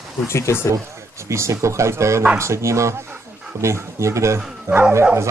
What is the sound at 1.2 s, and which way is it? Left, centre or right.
Speech, right.